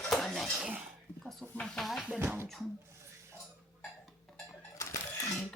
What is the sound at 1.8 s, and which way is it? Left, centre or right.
Cutlery, centre.